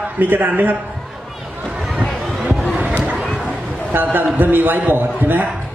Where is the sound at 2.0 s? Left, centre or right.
Centre.